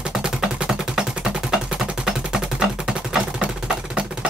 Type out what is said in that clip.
(no speech)